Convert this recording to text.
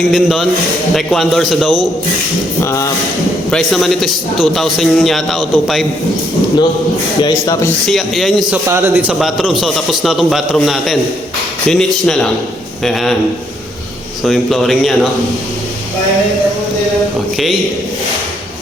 Din doon, Taekwondo sa Dau. Price naman ito is 2,000 yata o 2,500, no? Guys, tapos yan yung sa para din sa bathroom. So tapos na tong bathroom natin. Yung niche na lang. Ayan. So yung flooring niya, no? Okay.